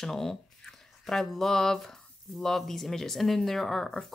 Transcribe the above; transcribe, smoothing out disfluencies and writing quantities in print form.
But I love, love these images. And then there are, of